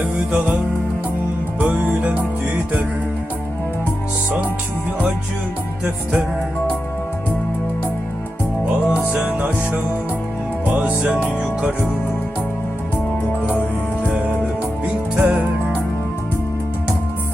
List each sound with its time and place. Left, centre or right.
0.0 s music: centre
1.5 s music: right
9.1 s music: centre
14.1 s music: right